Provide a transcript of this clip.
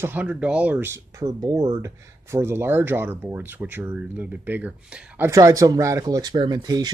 $100 per board for the large Otterboards, which are a little bit bigger. I've tried some radical experimentation.